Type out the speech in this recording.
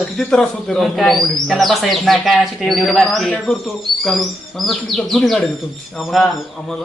किती त्रास होतो राव मग काय मुला मुलींना. त्यांना बसा येत नाही काय, अशी एवढी एवढी बारकी. आम्ही काय करतो घालून आणि नसली तर जुनी गाडी देतो तुमची आम्हाला नको, आम्हाला.